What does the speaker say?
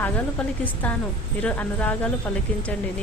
రాగాలు పలికిస్తాను, మీరు అనురాగాలు పలికించండి.